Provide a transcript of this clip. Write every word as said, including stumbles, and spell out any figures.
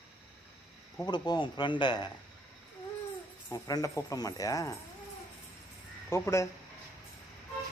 கூப்பிடு போ உன் ஃப்ரெண்டை. உன் ஃப்ரெண்டை கூப்பிட மாட்டியா? கூப்பிடு.